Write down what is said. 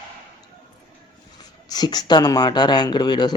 6th అనమాట ranked videos.